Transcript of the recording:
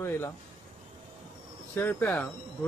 येयला. शेळप्या.